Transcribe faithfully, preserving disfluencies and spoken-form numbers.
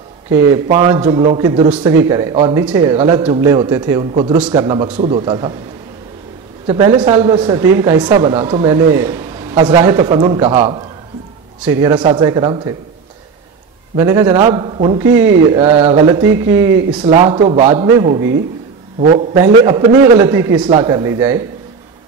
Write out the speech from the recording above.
कि पांच जुमलों की दुरुस्तगी करें और नीचे गलत जुमले होते थे, उनको दुरुस्त करना मकसूद होता था। जब पहले साल में उस टीम का हिस्सा बना तो मैंने अज़राह तफ़न्नुन कहा, सीनियर असातिज़ा कराम थे, मैंने कहा जनाब उनकी गलती की इसलाह तो बाद में होगी, वो पहले अपनी गलती की इसलाह कर ली जाए।